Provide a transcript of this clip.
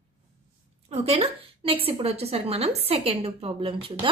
ఓకేనా? నెక్స్ట్ ఇప్పుడు వచ్చేసరికి మనం సెకండ్ ప్రాబ్లం చూద్దాం.